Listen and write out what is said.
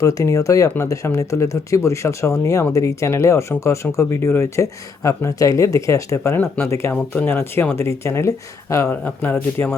প্রতিনিয়তই আপনাদের সামনে তুলে ধরছি। বরিশাল শহর নিয়ে আমাদের এই চ্যানেলে অসংখ্য অসংখ্য ভিডিও রয়েছে, আপনারা চাইলে দেখে আসতে পারেন। আপনাদেরকে আমন্ত্রণ জানাচ্ছি আমাদের এই চ্যানেলে। আর আপনারা যদি আমার